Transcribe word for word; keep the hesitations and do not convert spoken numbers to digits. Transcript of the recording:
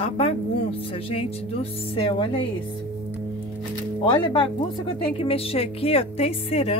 A bagunça, gente do céu, olha isso. Olha a bagunça que eu tenho que mexer aqui, ó. Tem cerâmica.